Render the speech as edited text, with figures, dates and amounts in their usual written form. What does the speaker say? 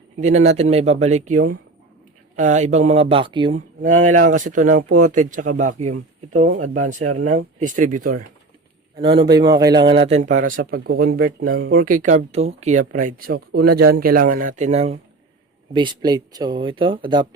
Hindi na natin may babalik yung ibang mga vacuum. Nangangailangan kasi ito ng ported tsaka vacuum. Itong advancer ng distributor. Ano-ano ba yung mga kailangan natin para sa pagko-convert ng 4K carb to Kia Pride? So, una dyan, kailangan natin ng base plate. So, ito, adapter.